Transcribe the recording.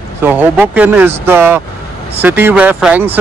So Hoboken is the city where Frank